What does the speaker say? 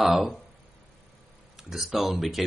The stone became